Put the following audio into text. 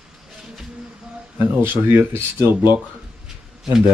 And also here it's still block, and